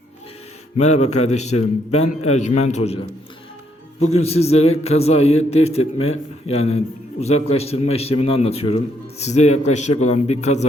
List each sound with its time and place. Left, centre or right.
0.8 s a man's voice: left
4.2 s a man's voice: left